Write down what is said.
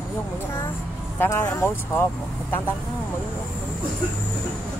喐冇喐，等下唔好坐，等等，冇喐。